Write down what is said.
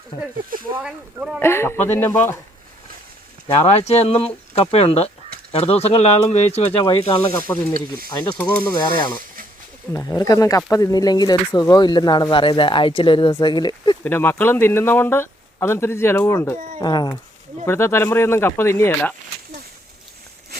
കപ്പ തിന്നുമ്പോൾ ഞായറാഴ്ച എന്നും കപ്പയുണ്ട്. ഇട ദിവസങ്ങളിലാണെങ്കിലും വേവിച്ച് വെച്ചാൽ വൈകിട്ടാണെങ്കിലും കപ്പ തിന്നിരിക്കും. അതിന്റെ സുഖമൊന്ന് വേറെയാണ്. ഇവർക്കൊന്നും കപ്പ തിന്നില്ലെങ്കിൽ ഒരു സുഖവും ഇല്ലെന്നാണ് പറയുന്നത്, ആഴ്ചയിൽ ഒരു ദിവസമെങ്കിലും. പിന്നെ മക്കളും തിന്നുന്നതുകൊണ്ട് അതനുസരിച്ച് ചിലവുമുണ്ട്. ഇപ്പോഴത്തെ തലമുറയൊന്നും കപ്പ തിന്നിയല്ല.